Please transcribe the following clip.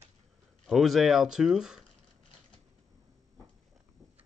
Jose Altuve.